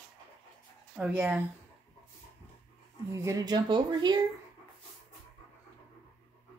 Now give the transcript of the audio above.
Oh, yeah. You gonna jump over here?